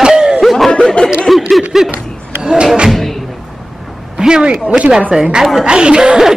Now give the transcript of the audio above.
Henry, what you got to say?